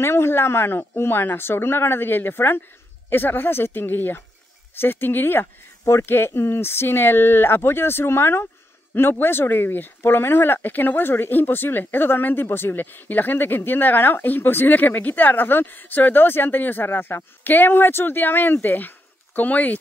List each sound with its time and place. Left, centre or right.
0.0 s a woman's voice: left